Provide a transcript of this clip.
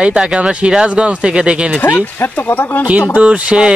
তাকে আমরা সিরাজগঞ্জ থেকে ডেকে এনেছি, কিন্তু সে।